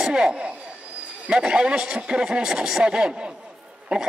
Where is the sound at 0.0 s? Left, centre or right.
Centre.